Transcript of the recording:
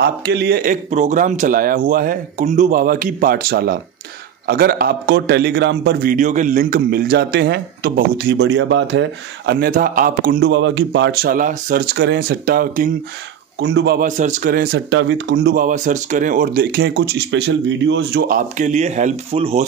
आपके लिए एक प्रोग्राम चलाया हुआ है, कुंडू बाबा की पाठशाला। अगर आपको टेलीग्राम पर वीडियो के लिंक मिल जाते हैं तो बहुत ही बढ़िया बात है, अन्यथा आप कुंडू बाबा की पाठशाला सर्च करें, सट्टा किंग कुंडू बाबा सर्च करें, सट्टा विद कुंडू बाबा सर्च करें और देखें कुछ स्पेशल वीडियोस जो आपके लिए हेल्पफुल हो।